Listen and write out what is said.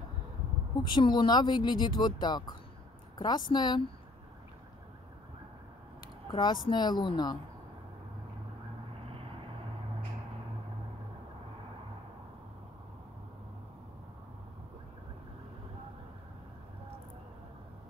В общем, луна выглядит вот так. Красная, красная луна.